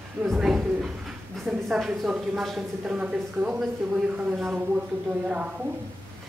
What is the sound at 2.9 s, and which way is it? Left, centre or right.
A woman's voice, centre.